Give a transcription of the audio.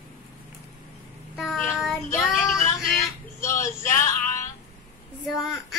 Yang zonya diulang sayang. Zoza'a. Zo'a.